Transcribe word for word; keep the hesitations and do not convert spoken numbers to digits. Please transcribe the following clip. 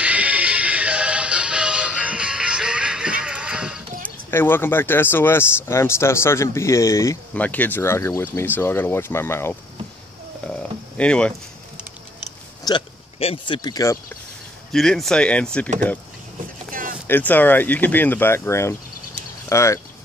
Hey, welcome back to S O S. I'm Staff Sergeant B A. My kids are out here with me, so I gotta watch my mouth. Uh, anyway, and Sippy Cup. You didn't say and Sippy Cup. Sippy Cup. It's all right. You can be in the background. All right.